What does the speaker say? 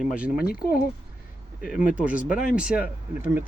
Майже нема нікого. Ми теж збираємося, не пам'ятаю.